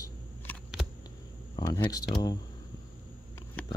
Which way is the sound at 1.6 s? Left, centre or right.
Centre.